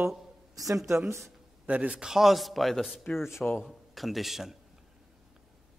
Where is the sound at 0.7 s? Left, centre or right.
Right.